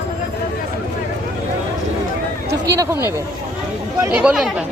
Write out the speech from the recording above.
তুমি কীরকম নেবে? এই গোল্ডেনটা?